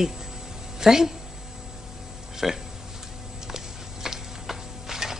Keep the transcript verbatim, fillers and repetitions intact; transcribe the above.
فاهم؟ فاهم.